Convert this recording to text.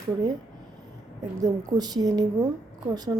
করে একদম কষিয়ে নিব। কষানো।